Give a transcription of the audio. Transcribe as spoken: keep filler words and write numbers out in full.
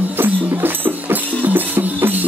(no speech)